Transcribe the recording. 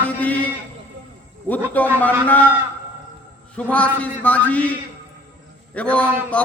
দিদি, উত্তম মান্না, শুভাশিস মাঝি এবং।